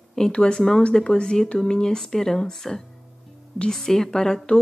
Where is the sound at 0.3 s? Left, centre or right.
Centre.